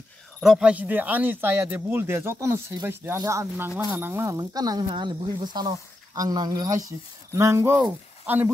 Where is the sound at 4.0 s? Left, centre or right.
Right.